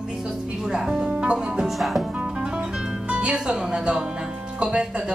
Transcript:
Un viso sfigurato, come bruciato. Io sono una donna, coperta da